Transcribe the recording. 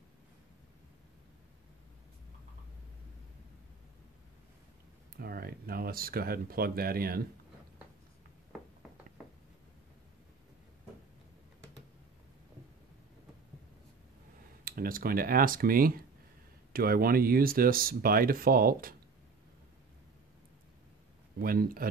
All right, now let's go ahead and plug that in. And it's going to ask me, do I want to use this by default when a